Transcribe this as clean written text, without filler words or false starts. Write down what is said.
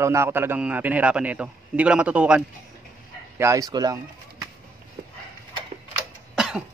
Na ako talagang pinahirapan nito. Hindi ko lang matutukan. Kaya ayos ko lang.